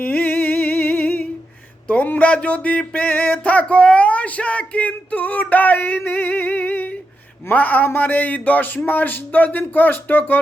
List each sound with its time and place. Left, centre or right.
0.0 s music: left
1.9 s speech: left
2.3 s music: left
7.5 s speech: left